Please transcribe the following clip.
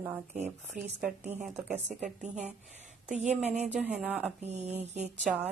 बना के फ्रीज़ करती हैं तो कैसे करती हैं। तो ये मैंने जो है ना अभी ये 4